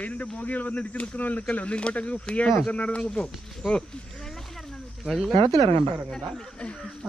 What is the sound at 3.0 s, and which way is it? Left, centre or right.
Speech, centre.